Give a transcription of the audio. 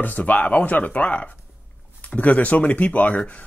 To survive. I want y'all to thrive because there's so many people out here.